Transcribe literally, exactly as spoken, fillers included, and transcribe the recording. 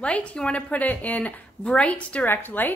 Light, you wanna put it in bright direct light.